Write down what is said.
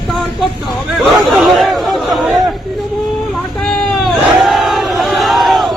করতে হবে। তৃণমূল হটাও।